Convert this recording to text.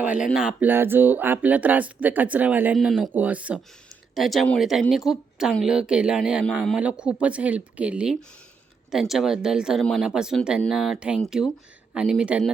वाल्यांना आपला त्रास ते कचरावाल्यांना नको असं. त्याच्यामुळे त्यांनी खूप चांगलं केलं आणि आम्हाला खूपच हेल्प केली. त्यांच्याबद्दल तर मनापासून त्यांना thank you. आणि मी त्यांना.